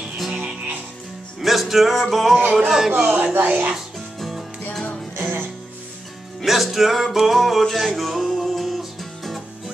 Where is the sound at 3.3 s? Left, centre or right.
Right.